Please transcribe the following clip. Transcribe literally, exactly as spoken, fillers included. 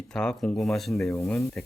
기타 궁금하신 내용은.